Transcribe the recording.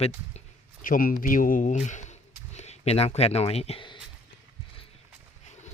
ไป ชมวิว แม่น้ำแควน้อย